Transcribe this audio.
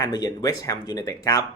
การมาเยือนเวสต์แฮมยูไนเต็ดครับ